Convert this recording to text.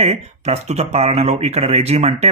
ప్రస్తుత పాలనలో. ఇక్కడ రెజీమ్ అంటే